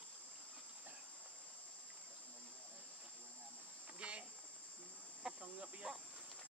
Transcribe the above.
យេចង់ងើបទៀត។